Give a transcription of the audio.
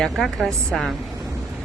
Яка краса!